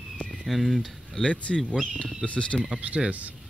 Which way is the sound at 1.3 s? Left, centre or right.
Left.